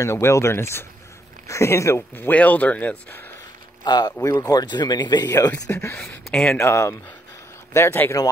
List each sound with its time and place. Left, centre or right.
0.0 s speech: left
3.8 s speech: left
4.2 s speech: left
4.6 s speech: left
5.7 s speech: left
5.9 s speech: centre
6.5 s speech: left